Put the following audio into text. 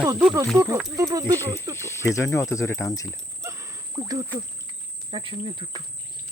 দুটো দুটো দুটো দুটো দুটো। সেজন্য অত জোরে টানছিল। দুটো একসঙ্গে দুটো।